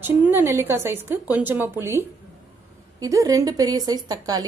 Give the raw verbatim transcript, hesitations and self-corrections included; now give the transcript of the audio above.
சின்ன நெல்லிக்காய் சைஸ்க்கு கொஞ்சமா புளி, இது ரெண்டு பெரிய சைஸ் தக்காளி.